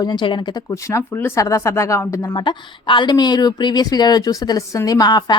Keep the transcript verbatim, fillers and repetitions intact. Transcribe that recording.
భోజనం చేయడానికి అయితే కూర్చున్నాం. ఫుల్ సరదా సరదాగా ఉంటుందన్నమాట. ఆల్రెడీ మీరు ప్రీవియస్ వీడియోలో చూస్తే తెలుస్తుంది మా.